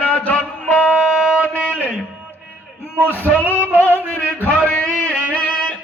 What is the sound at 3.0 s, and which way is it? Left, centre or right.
Music, left.